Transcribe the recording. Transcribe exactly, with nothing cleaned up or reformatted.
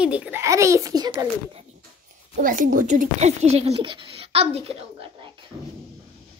दिख रहा है। अरे इसकी शक्ल नहीं दिखा रही, तो वैसे गोचू दिख रहा है, इसकी शक्ल दिख रहा, अब दिख रहा होगा ट्रैक।